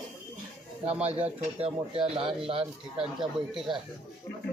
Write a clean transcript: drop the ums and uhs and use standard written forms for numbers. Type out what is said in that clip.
ह्या माझ्या छोट्या मोठ्या लहान लहान ठिकाणच्या बैठक आहेत.